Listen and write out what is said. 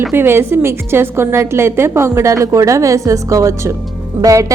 కలిపి వేసి మిక్స్ చేసుకున్నట్లయితే పొంగడాలు కూడా వేసేసుకోవచ్చు. బ్యాటర్.